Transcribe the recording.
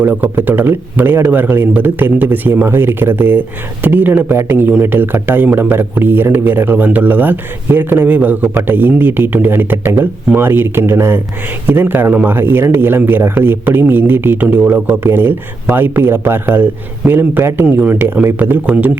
உலகக்கோப்பை தொடரில் விளையாடுவார்கள் என்பது தெரிந்த விஷயமாக இருக்கிறது. திடீரென பேட்டிங் யூனிட்டில் கட்டாயம் இடம்பெறக்கூடிய இரண்டு வீரர்கள் வந்துள்ளதால் ஏற்கனவே வகுக்கப்பட்ட இந்திய T20 அணித்திட்டங்கள் மாறியிருக்கின்றன. இதன் காரணமாக இரண்டு இளம் வீரர்கள் எப்படியும் இந்திய T20 உலகக்கோப்பை அணியில் வாய்ப்பை இழப்பார்கள். மேலும் பேட்டிங் யூனிட்டை அமைப்பதில் கொஞ்சம்